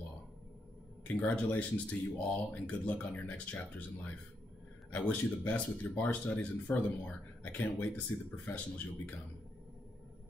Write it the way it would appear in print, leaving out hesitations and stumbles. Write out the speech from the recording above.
Law. Congratulations to you all and good luck on your next chapters in life. I wish you the best with your bar studies, and furthermore, I can't wait to see the professionals you'll become.